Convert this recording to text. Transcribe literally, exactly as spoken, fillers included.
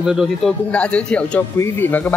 Vừa rồi thì tôi cũng đã giới thiệu cho quý vị và các bạn.